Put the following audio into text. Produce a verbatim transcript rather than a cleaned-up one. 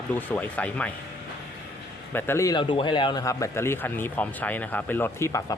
ดูสวยใสใหม่ แบตเตอรี่เราดูให้แล้วนะครับ แบตเตอรี่คันนี้พร้อมใช้นะครับ เป็นรถที่ปรับส